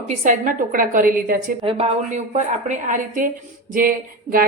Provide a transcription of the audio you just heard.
મોટી સાઈઝમાં ટુકડા કરી લીધા છે. હવે બાઉલની ઉપર આપણે આ રીતે જે